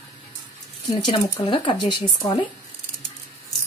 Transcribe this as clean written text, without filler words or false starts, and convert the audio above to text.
చిన్న చిన్న ముక్కలుగా కట్ చేసి వేసుకోవాలి.